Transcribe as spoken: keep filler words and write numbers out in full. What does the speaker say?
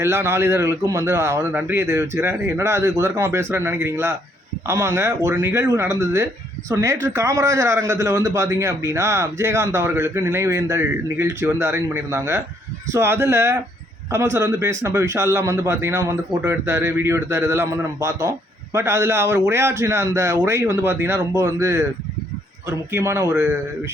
எல்லா நாளிதழ்களுக்கும் வந்து நான் வந்து நன்றியை தெரிவிச்சுக்கிறேன். என்னடா அது குதர்க்கமாக பேசுகிறேன்னு நினைக்கிறீங்களா? ஆமாங்க, ஒரு நிகழ்வு நடந்தது. ஸோ நேற்று காமராஜர் அரங்கத்தில் வந்து பார்த்தீங்க அப்படின்னா விஜயகாந்த் அவர்களுக்கு நினைவேந்தல் நிகழ்ச்சி வந்து அரேஞ்ச் பண்ணியிருந்தாங்க. ஸோ அதில் கமல் சார் வந்து பேசினப்ப விஷால்லாம் வந்து பார்த்தீங்கன்னா வந்து ஃபோட்டோ எடுத்தார், வீடியோ எடுத்தார், இதெல்லாம் வந்து நம்ம பார்த்தோம். பட் அதில் அவர் உரையாற்றின அந்த உரை வந்து பார்த்தீங்கன்னா ரொம்ப வந்து ஒரு முக்கியமான ஒரு விஷயம்.